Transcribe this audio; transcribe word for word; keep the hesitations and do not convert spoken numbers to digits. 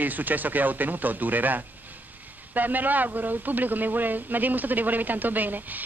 Il successo che ha ottenuto durerà? Beh, me lo auguro, il pubblico mi, vuole, mi ha dimostrato di volermi tanto bene.